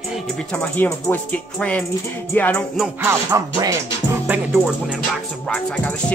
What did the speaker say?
Every time I hear my voice get crammy, yeah, I don't know how I'm rammy. Banging doors, running rocks and rocks. I got a shit.